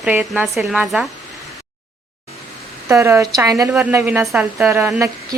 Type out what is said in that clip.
प्रयत्न असेल माझा. तर चॅनलवर नवीन असाल तर नक्की.